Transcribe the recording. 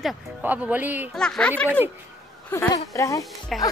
त। अब भोलि पर्सि।